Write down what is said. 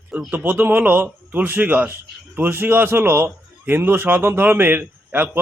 তো প্রথম হলো তুলসী গাছ। তুলসী গাছ হলো হিন্দু সনাতন ধর্মের এক।